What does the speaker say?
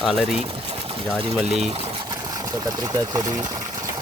அலரி, ஜாதி மல்லி, அப்புறம் கத்திரிக்காய் செடி.